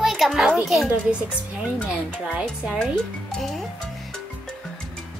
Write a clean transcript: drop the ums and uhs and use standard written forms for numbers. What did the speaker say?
Like a At the end of this experiment, right, Sari? Mm-hmm.